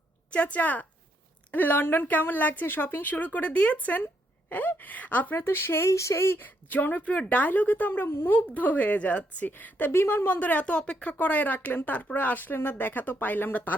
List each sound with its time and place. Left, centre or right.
0.3 s a woman's voice: left
6.4 s a woman's voice: left